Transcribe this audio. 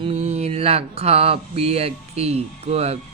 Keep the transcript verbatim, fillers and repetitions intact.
มีราคาเบียร์กี่ขวด